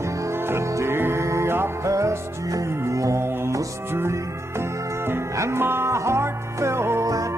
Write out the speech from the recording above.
Today I passed you on the street, and my heart fell at